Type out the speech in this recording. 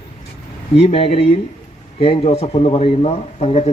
ഈ മേഖലയിൽ KN Joseph എന്ന് പറയുന്ന തങ്കച്ചൻ.